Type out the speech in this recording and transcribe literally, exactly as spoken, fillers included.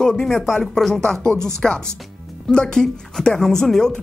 Bimetálico para juntar todos os cabos. Daqui aterramos o neutro.